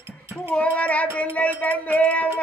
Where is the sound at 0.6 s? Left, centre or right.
Left.